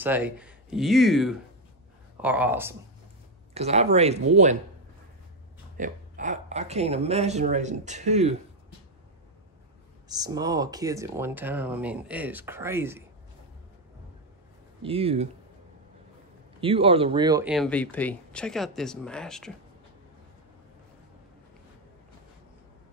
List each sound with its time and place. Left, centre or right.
0.0 s speech: centre
3.5 s speech: centre
5.8 s speech: right
10.0 s speech: centre
14.8 s speech: centre
16.6 s speech: centre